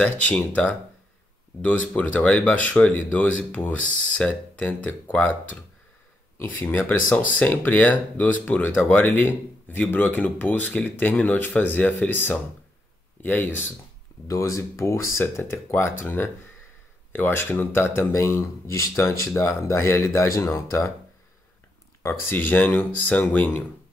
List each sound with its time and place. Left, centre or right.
0.0 s speech: centre
14.2 s speech: left
22.0 s speech: left